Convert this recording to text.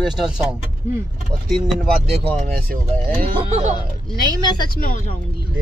Motivational song, और 3 दिन बाद देखो हम ऐसे हो गए। नहीं, मैं सच में हो जाऊंगी।